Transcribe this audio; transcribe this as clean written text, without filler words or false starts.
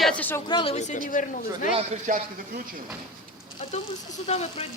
Що вкрали, ви сьогодні вернули, знаєте? Перчатки заключені. А то ми все судами пройдемо.